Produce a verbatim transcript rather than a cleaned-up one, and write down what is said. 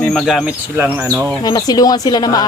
May magamit silang ano. May masilungan sila na.